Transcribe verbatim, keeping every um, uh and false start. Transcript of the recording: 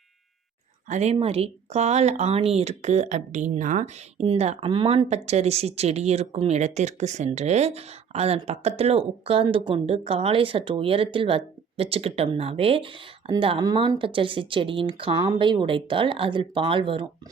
அதே மாதிரி கால் ஆணி இருக்குது அப்படின்னா இந்த அம்மான் பச்சரிசி செடி இருக்கும் இடத்திற்கு சென்று அதன் பக்கத்தில் உட்கார்ந்து கொண்டு காலை சற்று உயரத்தில் வ வச்சுக்கிட்டோம்னாவே அந்த அம்மான் பச்சரிசி செடியின் காம்பை உடைத்தால் அதில் பால் வரும்.